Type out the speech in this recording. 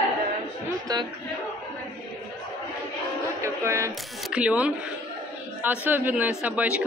Вот так. Вот такая. Клен. Особенная собачка.